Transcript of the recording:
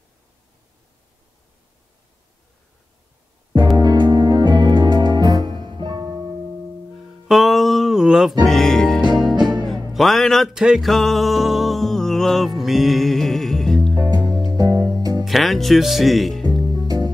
All of me, why not take all of me? Can't you see?